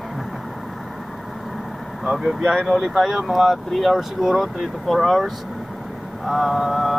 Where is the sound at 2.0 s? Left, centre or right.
Centre.